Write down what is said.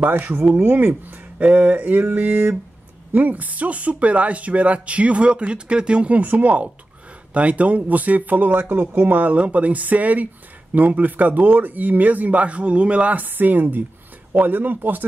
Baixo volume, se o Super A estiver ativo, eu acredito que ele tem um consumo alto, tá? Então você falou lá que colocou uma lâmpada em série no amplificador e mesmo em baixo volume ela acende. Olha, eu não posso ter